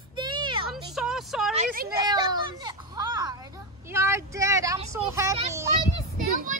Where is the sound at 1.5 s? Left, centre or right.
Right.